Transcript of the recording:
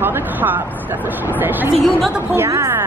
Call the cops. That's what she said. I said, you know the police. Yeah.